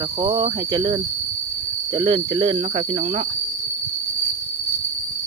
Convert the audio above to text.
ก็ขอให้เจริญ เจริญเจริญเนาะค่ะพี่น้องเนาะ